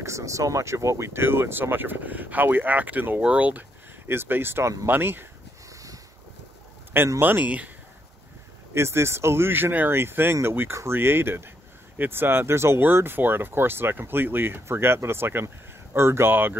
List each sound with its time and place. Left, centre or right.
0.0 s speech: right
4.1 s speech: right
7.2 s speech: right
7.4 s speech: right
8.7 s speech: right